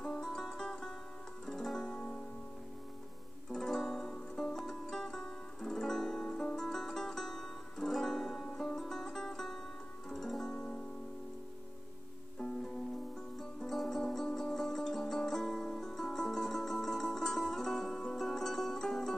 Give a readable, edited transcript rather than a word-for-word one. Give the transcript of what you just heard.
(no speech)